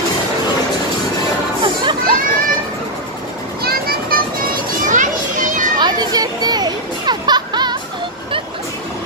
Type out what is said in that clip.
Hadi getdik.